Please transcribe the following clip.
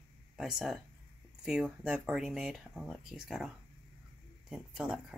By set few that I've already made. Oh look, he's got a, didn't fill that card.